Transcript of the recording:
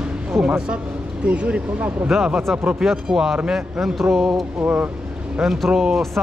Cum? Am lăsat din jurii cumva. Da, v-ați apropiat cu arme într-o sală.